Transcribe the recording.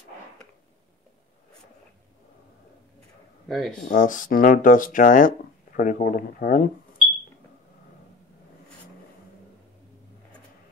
Nice. Snow Dust Giant. Pretty cool looking card.